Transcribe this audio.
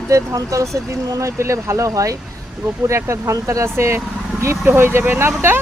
ধনতেরাসের দিন মনে হয় পেলে ভালো হয়, গোপুর একটা ধনতেরাসে গিফট হয়ে যাবে না বেটা?